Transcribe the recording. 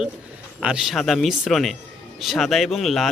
আর সাদা মিশ্রণে, সাদা এবং লাল।